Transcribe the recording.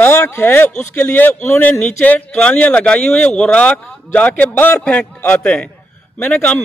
राख है उसके लिए उन्होंने नीचे ट्रालियां लगाई हुई है, वो राख जाके बाहर फेंक आते हैं। मैंने कहा।